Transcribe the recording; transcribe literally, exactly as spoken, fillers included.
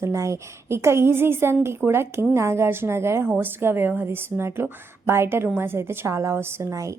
ఉన్నాయి. ఇక ఈ సీజన్కి కూడా కింగ్ నాగార్జున గారే హోస్ట్గా వ్యవహరిస్తున్నట్లు బయట రూమర్స్ అయితే చాలా వస్తున్నాయి.